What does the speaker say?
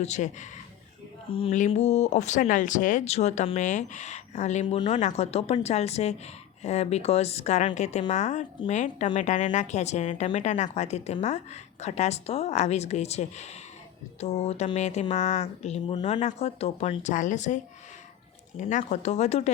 છે. લીંબુ ઓપ્શનલ છે, જો તમે લીંબુ ન નાખો તો પણ ચાલશે, because કારણ કે તેમાં મેં ટમેટાને નાખ્યા છે અને ટમેટાં નાખવાથી તેમાં ખટાશ તો આવી જ ગઈ છે. તો તમે તેમાં લીંબુ ન નાખો તો પણ ચાલશે અને નાખો તો વધુ.